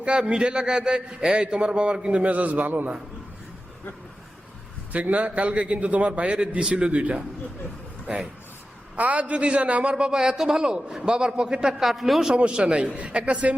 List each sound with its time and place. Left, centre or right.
0.0 s a man's voice: centre; by 2.9 s right
4.9 s a man's voice: right
9.0 s a man's voice: right; by 12.3 s centre
12.3 s a man's voice: right